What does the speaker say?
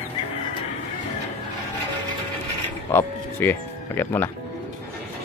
Op, sige, akyat mo na.